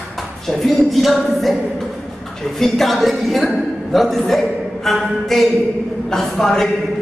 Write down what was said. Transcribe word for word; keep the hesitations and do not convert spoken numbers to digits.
شايفين دي ضربت إزاي؟ شايفين كعب رجلي هنا ضربت إزاي؟ ها تاني، لاحظوا كعب رجلي.